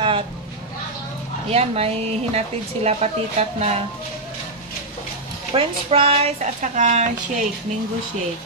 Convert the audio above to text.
Yan, may hinatid sila patitat na french fries at saka shake, mango shake.